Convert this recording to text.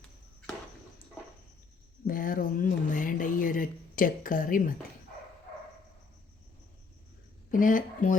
വേറൊന്നും വേണ്ട, ഈ ഒരൊറ്റ കറി മതി. പിന്നെ.